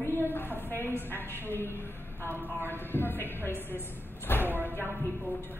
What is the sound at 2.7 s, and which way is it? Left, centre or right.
Speech, left.